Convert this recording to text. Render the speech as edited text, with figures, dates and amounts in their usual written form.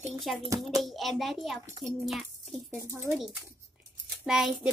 Tem chaveirinho, daí é da Ariel, porque é minha princesa favorita. Mas